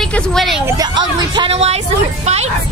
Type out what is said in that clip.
Think is winning? The ugly Pennywise who fights?